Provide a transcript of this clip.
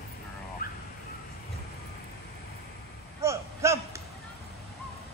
Girl. Royal, come.